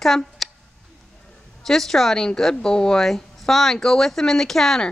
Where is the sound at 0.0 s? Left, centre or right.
Centre.